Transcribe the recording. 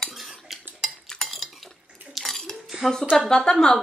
Ha'u sukat batar mak